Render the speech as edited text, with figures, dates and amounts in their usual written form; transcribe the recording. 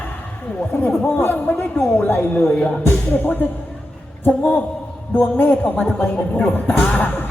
เสด็จพ่อ ยังไม่ได้ดูอะไรเลยอะ เสด็จพ่อจะชะโงกดวงเนตรออกมาทำไมเนี่ย ดวงตา